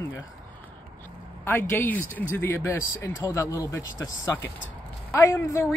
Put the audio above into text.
I gazed into the abyss and told that little bitch to suck it. I am the